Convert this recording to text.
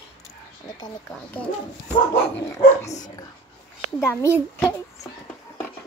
Balikan ko again. Sila naman ang brush ko. Dami yan, guys.